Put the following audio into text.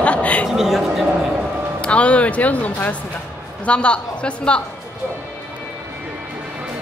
팀이 이겼기 때문에. 아, 오늘 재현수 너무 잘했습니다. 감사합니다. 수고하셨습니다.